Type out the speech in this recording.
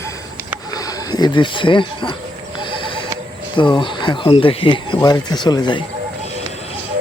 দিচ্ছে। তো এখন দেখি বাড়িতে চলে যাই।